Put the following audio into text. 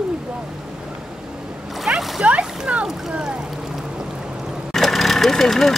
That does smell good. This is Luke.